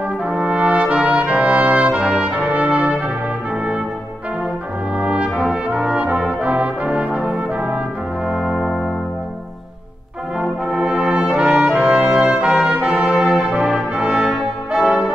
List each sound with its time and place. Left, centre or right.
0.3 s brass instrument: right
4.9 s brass instrument: right
8.3 s brass instrument: centre
8.5 s brass instrument: centre
10.4 s brass instrument: centre